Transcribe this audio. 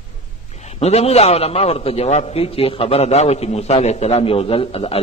نو زموږ د علما ورته جواب کوي چې خبره دا وه چې موسی علیه السلام یو ځل.